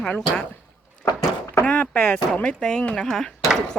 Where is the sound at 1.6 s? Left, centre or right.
Left.